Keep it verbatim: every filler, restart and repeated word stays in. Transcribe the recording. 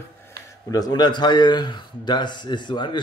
Und das Unterteil, das ist so angeschnitten.